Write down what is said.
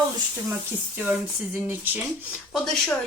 Oluşturmak istiyorum sizin için. O da şöyle.